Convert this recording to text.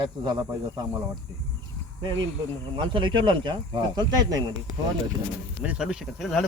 झाला पाहिजे असं आम्हाला वाटते. नाही, आम्ही माणसाला विचारलं आमच्या, तर चालता येत नाही मध्ये फवारणी कशी करणार? म्हणजे चालू शकत सगळं झालं.